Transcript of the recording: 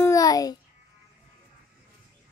Người.